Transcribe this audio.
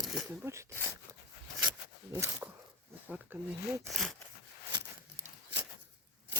Це, бачите, так легко лопатка не гнеться.